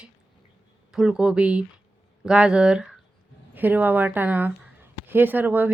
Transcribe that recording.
फुलकोबी, गाजर, हिरवा वाटाणा हे सर्व.